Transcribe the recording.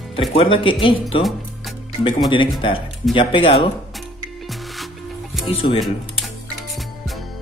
Recuerda que esto, ve cómo tiene que estar ya pegado y subirlo.